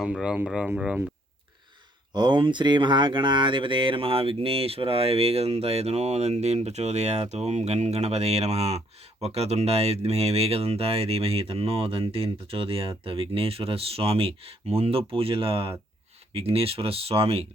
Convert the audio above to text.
రామ్ రామ్ రామ్. ఓం శ్రీ మహాగణాధిపతే నమః. విఘ్నేశ్వరాయ వేగదంతాయ తనో దంతీన్ ప్రచోదయాత్. ఓం గణపతే నమః. వక్రతుండాయ విద్మహే వేగదంతాయ ధీమహి తన్నో దంతీన్ ప్రచోదయాత్. విఘ్నేశ్వర స్వామి ముందు పూజల విఘ్నేశ్వర స్వామి.